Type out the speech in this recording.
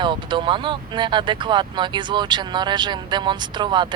Необдумано, неадекватно і злочинно режим демонструвати.